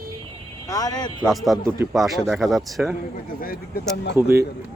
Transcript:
রাস্তার দুটি পাশে দেখা যাচ্ছে। খুবই।